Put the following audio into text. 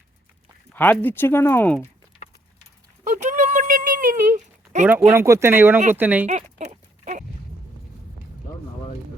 হাত দিচ্ছে কেন? ওরম করতে নেই, ওরম করতে নেই।